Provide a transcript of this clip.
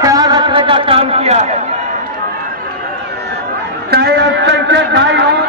ख्याल रखने का काम किया है, चाहे अल्पसंख्यक भाई हो।